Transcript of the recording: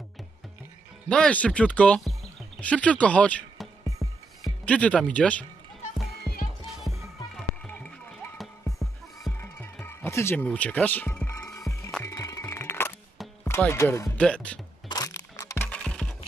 Daj szybciutko. Szybciutko chodź. Gdzie ty tam idziesz? A ty gdzie mi uciekasz? Tiger dead.